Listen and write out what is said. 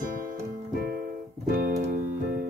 (no speech)